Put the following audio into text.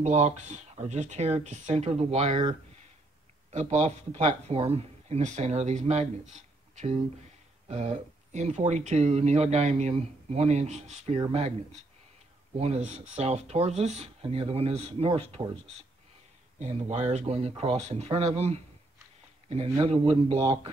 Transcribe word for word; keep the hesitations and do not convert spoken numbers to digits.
Blocks are just here to center the wire up off the platform in the center of these magnets. Two uh, N forty-two neodymium one inch sphere magnets. One is south towards us and the other one is north towards us. And the wire is going across in front of them. And another wooden block.